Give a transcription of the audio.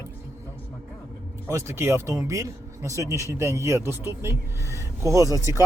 Ось такий автомобіль на сьогоднішній день є доступний. Кого зацікавить.